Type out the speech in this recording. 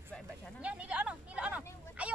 Mbak Jana. Ya, nilokno, nilokno. Ayo.